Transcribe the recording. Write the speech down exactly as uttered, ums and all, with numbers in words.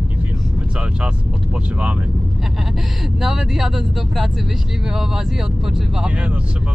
Film. My cały czas odpoczywamy. Nawet jadąc do pracy myślimy o was i odpoczywamy. Nie no, trzeba.